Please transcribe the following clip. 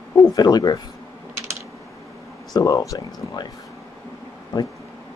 Ooh, Fiddlygriff. It's the little things in life. Like